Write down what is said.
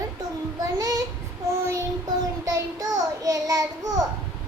ತುಂಬಾ ಇಂಪಾರ್ಟೆಂಟು ಎಲ್ಲರಿಗೂ.